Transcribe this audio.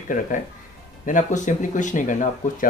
कर रखा है। Then आपको सिंपली कुछ नहीं करना, आपको।